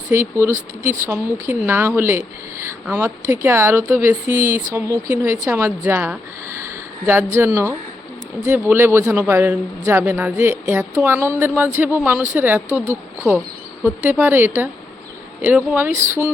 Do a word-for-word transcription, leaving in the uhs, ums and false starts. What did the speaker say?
সেই পরিস্থিতির সম্মুখীন না হলে, আমার থেকে আরও তো বেশি সম্মুখীন হয়েছে আমার জা, যার জন্য যে বলে বোঝানো পারে যাবে না যে এত আনন্দের মাঝেও মানুষের এত দুঃখ হতে পারে, এটা এরকম আমি শুন।